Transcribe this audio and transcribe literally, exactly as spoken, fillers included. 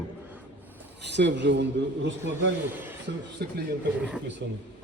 Все вже вон розкладаю, все, все клієнтам розписано.